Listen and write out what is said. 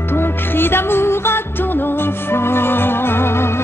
Ton cri d'amour à ton enfant.